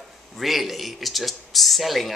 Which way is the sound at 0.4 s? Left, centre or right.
Centre.